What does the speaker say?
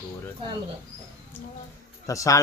थांब रे. तर साळ.